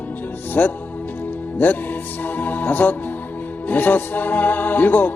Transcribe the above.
셋, 넷, 다섯, 여섯, 일곱.